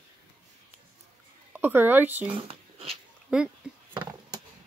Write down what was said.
Okay, I see.